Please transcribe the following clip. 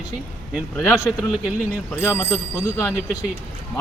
నేను ప్రజాక్షేత్రంలోకి వెళ్ళి నేను ప్రజా మద్దతు పొందుతా అని చెప్పేసి.